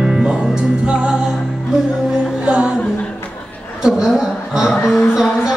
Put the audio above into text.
มองจันทราเมื่อเวลา จบแล้วอ่ะหนึ่งสองสาม